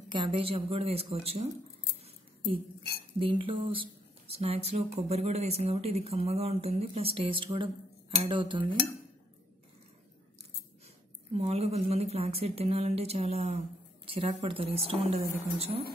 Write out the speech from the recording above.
Cabbage అవి కూడా వేసుకోవచ్చు. ఈ దీంట్లో స్నాక్స్లో కొబ్బరి కూడా వేసాం కాబట్టి ఇది కమ్మగా ఉంటుంది, ప్లస్ టేస్ట్ కూడా యాడ్ అవుతుంది. మామూలుగా కొంతమంది ఫ్లాక్సీడ్ తినాలంటే చాలా చిరాకు పడతారు, ఇష్టం ఉండదు అది కొంచెం.